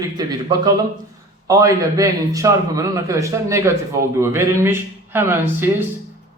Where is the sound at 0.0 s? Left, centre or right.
Centre.